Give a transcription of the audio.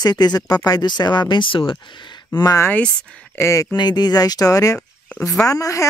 Certeza que o Papai do Céu abençoa. Mas, que nem diz a história, vá na